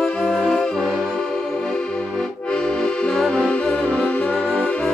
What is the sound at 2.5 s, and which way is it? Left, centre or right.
Accordion, centre.